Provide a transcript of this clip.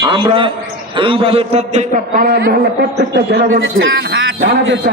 আমরা এইভাবে প্রত্যেকটা পাড়া মহল্লা প্রত্যেকটা জনগণকে জানাতে চাই।